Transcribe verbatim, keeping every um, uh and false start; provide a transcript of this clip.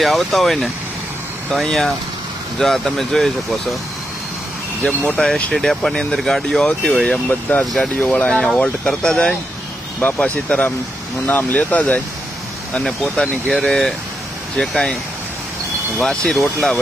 આવતા હોય ને તો અહીંયા જો આ તમે જોઈ શકો છો, જેમ મોટા એસટી ડેપાની અંદર ગાડીઓ આવતી હોય એમ બધા જ ગાડીઓવાળા અહીંયા હોલ્ટ કરતા જાય, બાપા સીતારામનું નામ લેતા જાય અને પોતાની ઘેરે જે કાંઈ વાસી રોટલા.